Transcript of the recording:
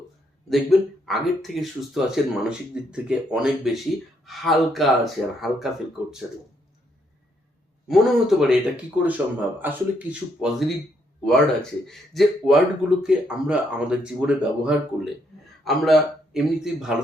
দেখবেন আগের থেকে সুস্থ আছেন, মানসিক দিক থেকে অনেক বেশি হালকা আছেন, হালকা ফিল করছেন। মনে হতে পারে এটা কি করে সম্ভব? আসলে কিছু পজিটিভ ওয়ার্ড আছে, যে ওয়ার্ডগুলোকে আমরা আমাদের জীবনে ব্যবহার করলে আমরা এমনিতেই ভালো।